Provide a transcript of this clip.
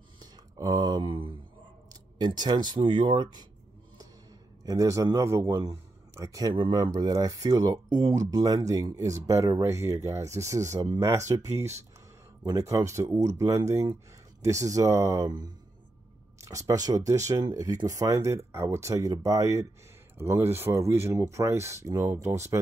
Intense New York. And there's another one I can't remember that I feel the oud blending is better right here, guys. This is a masterpiece when it comes to oud blending. This is a special edition. If you can find it, I will tell you to buy it. As long as it's for a reasonable price, you know, don't spend